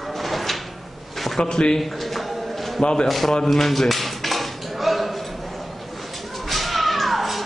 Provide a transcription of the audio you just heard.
وقتل بعض أفراد المنزل.